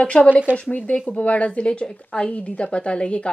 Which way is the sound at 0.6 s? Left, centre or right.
Left.